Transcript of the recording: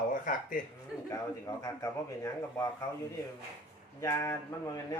คักติ ก็เอาสิเขาคักก็บ่เป็นหยังก็บอกเขาอยู่ที่ ยามันบ่แม่นแน